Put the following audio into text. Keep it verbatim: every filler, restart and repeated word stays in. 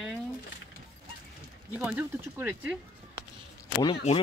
이거 언제부터 축구를 했지? 오늘 오늘.